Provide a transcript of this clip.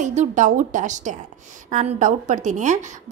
ಇದು ಡೌಟ್ ಅಷ್ಟೇ, ನಾನು ಡೌಟ್ ಪಡ್ತೀನಿ.